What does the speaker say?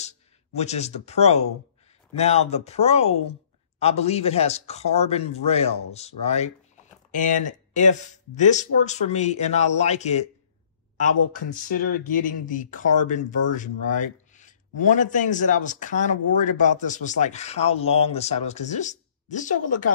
Which is the Pro. Now, the Pro, I believe it has carbon rails, right? And if this works for me and I like it, I will consider getting the carbon version, right? One of the things that I was kind of worried about this was like how long the saddle is, because this joker looked kind